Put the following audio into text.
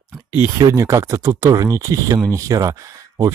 И сегодня как-то тут тоже не чищено ни хера.